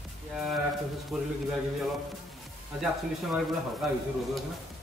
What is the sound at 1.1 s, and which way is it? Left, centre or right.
Speech, centre.